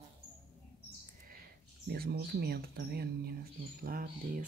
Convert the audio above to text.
Mesmo movimento, tá vendo, meninas? Do outro lado, desço.